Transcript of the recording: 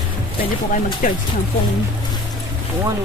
Pwede po kayo mag-charge ng phone. One.